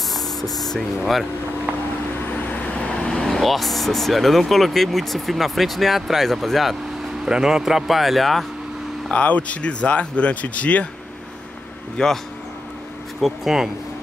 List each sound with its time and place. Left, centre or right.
0.1 s speech: centre
2.5 s speech: centre
7.2 s speech: centre
9.1 s speech: centre
12.0 s speech: centre
13.2 s speech: centre